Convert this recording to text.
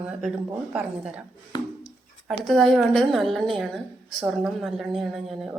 ഇടുമ്പോൾ പറഞ്ഞു തരാം. അടുത്തതായി വേണ്ടത് നല്ലെണ്ണയാണ്. സ്വർണം നല്ലെണ്ണയാണ് ഞാൻ.